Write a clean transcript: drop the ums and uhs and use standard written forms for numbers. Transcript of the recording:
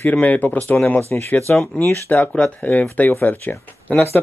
Firmy, po prostu one mocniej świecą niż te akurat w tej ofercie. Następny.